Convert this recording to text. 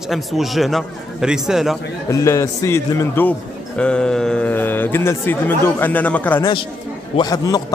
أمس وجهنا رسالة للسيد المندوب، قلنا للسيد المندوب اننا ما كرهناش واحد النقطة.